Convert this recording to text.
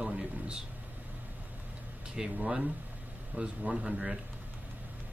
Kilonewtons. K1 was 100.